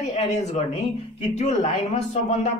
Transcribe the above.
Arrange गर्ने कि त्यो लाइनमा सबभन्दा।